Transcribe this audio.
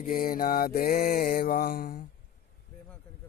కలిగిన దేవా. ప్రేమ.